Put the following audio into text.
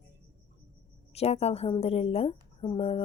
যাক আলহামদুলিল্লাহ, আমার।